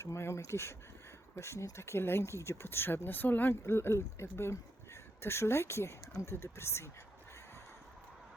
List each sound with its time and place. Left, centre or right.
0.0 s speech: left
3.5 s speech: left